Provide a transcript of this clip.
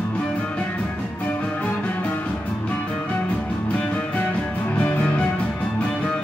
(no speech)